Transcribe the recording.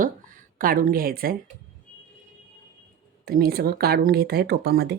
काढून घ्यायचं आहे. तर मी सगळं काढून घेत आहे टोपामध्ये.